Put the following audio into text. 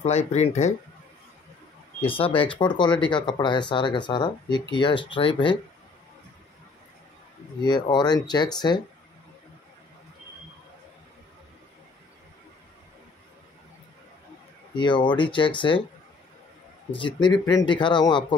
Fly print है। ये सब एक्सपोर्ट क्वालिटी का कपड़ा है सारा का सारा। ये किया स्ट्राइप है, ये ऑरेंज चेक्स है, ये ऑडी चेक्स है। जितने भी प्रिंट दिखा रहा हूँ आपको।